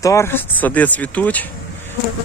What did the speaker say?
Сади цвітуть.